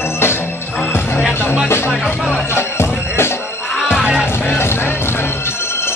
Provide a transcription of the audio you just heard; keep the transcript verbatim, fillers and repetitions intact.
Got the money like a motherfucker.